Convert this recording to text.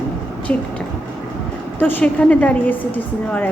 ঠিকঠাক। তো সেখানে দাঁড়িয়ে সিটি সিনেমার।